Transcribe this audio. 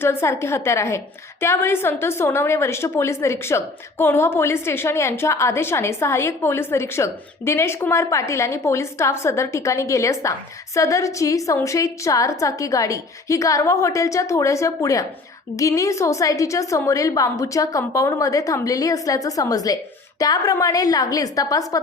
सारखे हत्यार आहे. त्यावेळी संतोष सोनवणे, वरिष्ठ पोलीस निरीक्षक, कोंढवा पोलीस स्टेशन यांच्या आदेशाने सहाय्यक पोलीस निरीक्षक दिनेश कुमार पाटील आणि पोलीस स्टाफ सदर ठिकाणी गेले असता सदरची संशयित चार चाकी गाडी ही गारवा हॉटेलच्या थोड्याशा पुढे गिनी सोसायटीच्या समोरील बांबूच्या कंपाऊंडमध्ये थांबलेली असल्याचं समजले. त्याप्रमाणे लागलीच तपास.